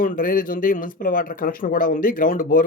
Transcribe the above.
Drainage ఉంది, municipal water connection కూడా ఉంది, గ్రౌండ్ బోర్.